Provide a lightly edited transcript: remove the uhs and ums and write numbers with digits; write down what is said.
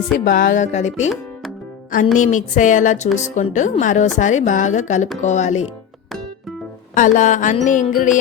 బాగా కలిపి అన్నీ మిక్స్ అయ్యేలా చూసుకుంటూ మరోసారి బాగా కలుపుకోవాలి. అలా అన్ని.